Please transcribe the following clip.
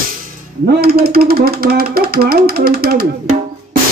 Nơi bên của bậc bà cốc lão từ trần.